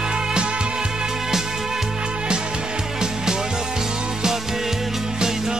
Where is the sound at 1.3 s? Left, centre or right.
Centre.